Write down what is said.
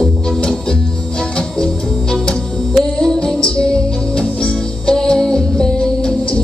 Blooming trees, they fade.